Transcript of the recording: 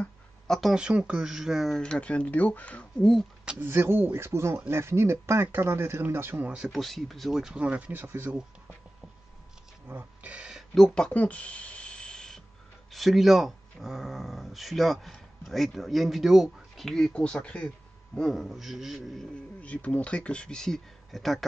Attention que je vais te faire une vidéo où 0 exposant l'infini n'est pas un cas d'indétermination, hein, c'est possible. 0 exposant l'infini, ça fait 0. Voilà. Donc par contre, celui-là, il y a une vidéo qui lui est consacrée. Bon, j'ai pu montrer que celui-ci est un cas.